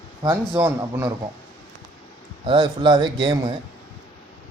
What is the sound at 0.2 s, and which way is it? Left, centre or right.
Speech, centre.